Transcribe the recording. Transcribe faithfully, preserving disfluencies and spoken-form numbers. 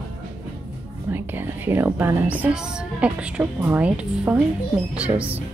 Might get a few little banners. This extra wide, five meters.